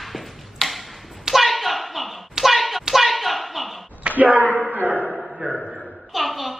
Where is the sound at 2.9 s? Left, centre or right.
Centre.